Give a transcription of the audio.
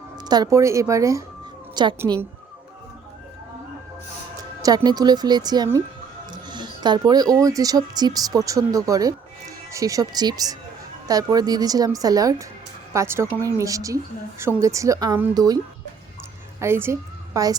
তারপরে এবারে চাটনি চাটনি তুলে ফেলেছি আমি। তারপরে ও যেসব চিপস পছন্দ করে সেসব চিপস, তারপরে দিয়ে দিয়েছিলাম স্যালাড, 5 রকমের মিষ্টি, সঙ্গে ছিল আম, দই, আর এই যে পায়েস।